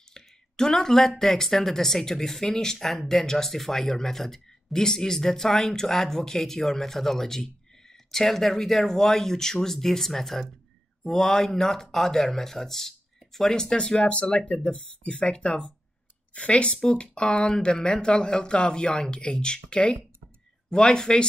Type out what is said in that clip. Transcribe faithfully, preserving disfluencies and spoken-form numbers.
Do not let the extended essay to be finished and then justify your method. This is the time to advocate your methodology. Tell the reader why you choose this method, why not other methods. For instance, you have selected the effect of Facebook on the mental health of young age, okay? Why Facebook?